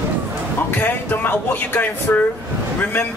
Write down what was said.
Okay? No matter what you're going through, remember.